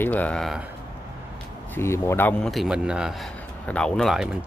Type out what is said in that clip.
Là khi mùa đông thì mình đậu nó lại, mình.